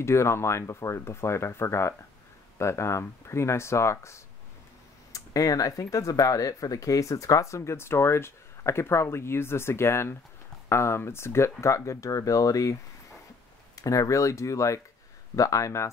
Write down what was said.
Do it online before the flight, I forgot. But pretty nice socks. And I think that's about it for the case. It's got some good storage. I could probably use this again. It's got good durability. And I really do like the iMask.